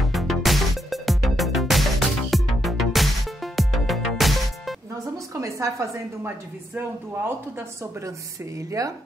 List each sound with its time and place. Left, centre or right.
0.0 s music: centre
4.9 s a sound: right
8.5 s speech: right